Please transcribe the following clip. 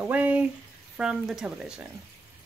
Away from the television.